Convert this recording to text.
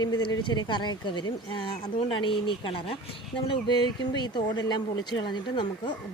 ഇതിലൊരു ചെറിയ കറയൊക്കെ വരും. അതുകൊണ്ടാണ് ഈ കളറ്. നമ്മൾ ഉപയോഗിക്കുമ്പോൾ ഈ തോടെല്ലാം പൊളിച്ച് കളഞ്ഞിട്ട് നമുക്ക്.